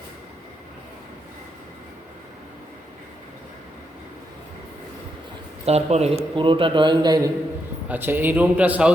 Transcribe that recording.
তারপরে পুরোটা drawing dining. আচ্ছা, এই রুমটা সাউথ।